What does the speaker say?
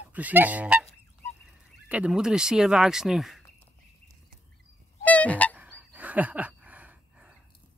Precies. Kijk, de moeder is zeer waaks nu.